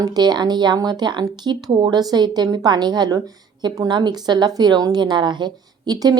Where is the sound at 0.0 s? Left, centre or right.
Right.